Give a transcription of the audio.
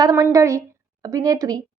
मंडळी, अभिनेत्री.